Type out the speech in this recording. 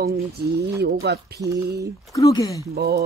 영지, 오가피, 그러게. 뭐.